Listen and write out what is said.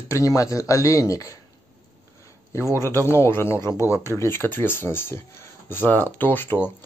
Предприниматель Олейник, его уже давно уже нужно было привлечь к ответственности за то, что